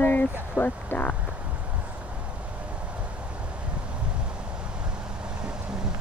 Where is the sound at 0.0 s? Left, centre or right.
Left.